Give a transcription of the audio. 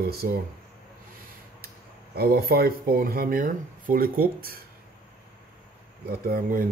So I have a 5-pound ham here, fully cooked, that I'm going